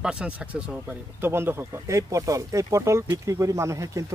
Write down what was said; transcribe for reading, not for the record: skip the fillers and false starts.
Percent success হ'ব পাৰিব। তো বন্ধুসকল, এই পটল বিক্ৰী কৰি মানুহে কিন্তু।